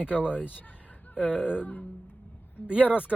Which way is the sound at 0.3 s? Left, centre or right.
Left.